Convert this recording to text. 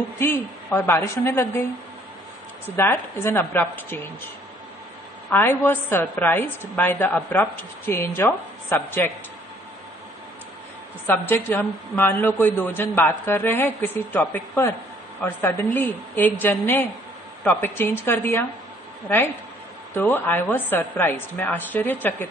थी और बारिश होने लग गई। So that is an abrupt change. I was surprised by the abrupt change of subject. Subject, हम मान लो कोई दो जन बात कर रहे हैं किसी टॉपिक पर और सडनली एक जन ने टॉपिक चेंज कर दिया, राइट? तो I was surprised, मैं आश्चर्यचकित।